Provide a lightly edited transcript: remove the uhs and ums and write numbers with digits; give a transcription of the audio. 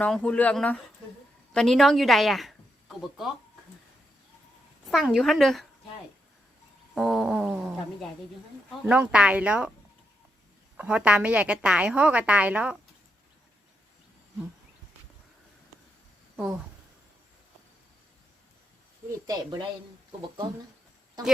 น้องฮู้เรื่องเนาะ ตอนนี้น้องอยู่ใดอะ กูบกอก ฟังอยู่หั่นเด้อ ใช่ โอ้ ตาไม่ใหญ่ก็อยู่หั่น น้องตายแล้ว พ่อตาแม่ใหญ่ก็ตาย พ่อก็ตายแล้ว โอ้ นี่แตะบ่ได้นะ กูบกอกนะ